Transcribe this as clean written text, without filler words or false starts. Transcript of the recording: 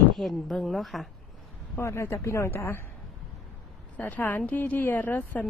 เห็นเบิ่งเนาะค่ะ ฮอดแล้วจ้ะพี่น้องจ๋า สถานที่ที่ยายรัศ